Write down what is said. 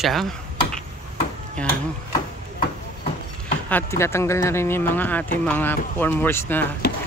Siya. Yan. At tinatanggal na rin yung mga ating mga formworks na.